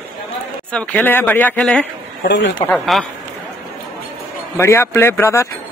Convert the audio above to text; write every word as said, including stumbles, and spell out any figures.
सब खेले हैं, बढ़िया खेले हैं। हाँ, बढ़िया प्ले ब्रदर।